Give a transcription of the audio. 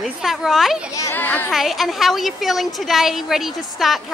Is that right? Yeah. Okay, and how are you feeling today, ready to start